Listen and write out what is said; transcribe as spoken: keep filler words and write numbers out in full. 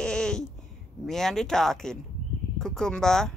Me and the talking. Cucumber.